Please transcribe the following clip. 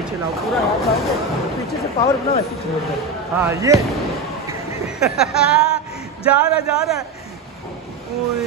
पीछे लाओ, पूरा हाथ लाओगे, पीछे से पावर बनाओ, ऐसे छोड़ दो। हाँ ये जा रहा, जा रहा है।